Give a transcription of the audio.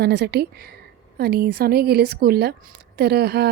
जाण्यासाठी आणि सानूही गेले स्कूलला. तर हा.